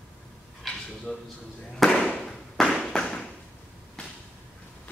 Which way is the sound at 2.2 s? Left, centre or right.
Centre.